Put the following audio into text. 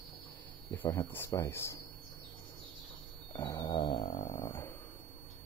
If I had the space.